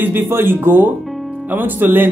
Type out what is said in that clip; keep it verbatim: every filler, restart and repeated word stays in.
Before you go, I want you to learn.